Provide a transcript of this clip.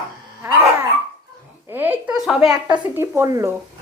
হ্যাঁ, এই তো সবে একটা সিটি পড়লো।